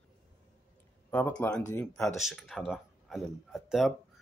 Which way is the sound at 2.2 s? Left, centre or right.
Centre.